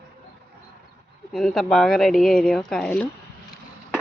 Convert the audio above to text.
ఎంత బాగా రెడీ అయ్యాయో కాయలు.